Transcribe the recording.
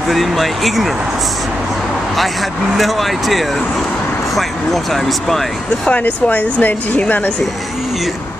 But in my ignorance, I had no idea quite what I was buying. The finest wines known to humanity.